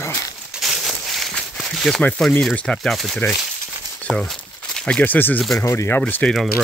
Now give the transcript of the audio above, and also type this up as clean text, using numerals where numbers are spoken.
I guess my fun meter is tapped out for today. So I guess this is a Pinhoti. I would have stayed on the road.